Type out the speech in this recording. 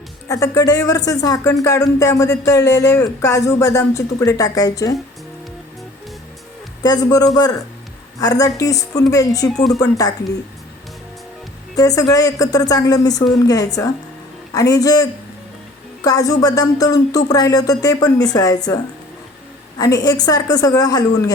आता कढईवरचं झाकण काढून त्यामध्ये तळलेले काजू बदामचे तुकडे टाकायचे. त्याचबरोबर अर्धा टीस्पून वेलची पूड पण टाकली. ते सगळं एकत्र चांगलं मिसळून घ्यायचं आणि जे काजू बदाम तळून तूप राहिलं होतं ते पण मिसळायचं आणि एकसारखं सगळं हलवून घ्यायचं.